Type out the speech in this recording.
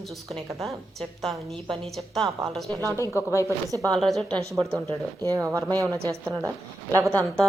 చూసుకునే కదా చెప్తా, నీ పని చెప్తా, బాలరాజు ఎట్లా అంటే ఇంకొక వైపు వచ్చేసి బాలరాజు టెన్షన్ పడుతూ ఉంటాడు, ఏ వర్మ ఏమైనా చేస్తున్నాడా లేకపోతే అంతా.